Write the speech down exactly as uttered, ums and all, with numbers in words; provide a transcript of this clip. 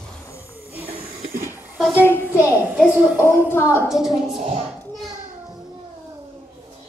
But don't fear, this was all part of the twins' plan.